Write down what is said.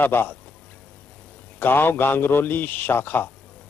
गांव गांगरौली शाखा।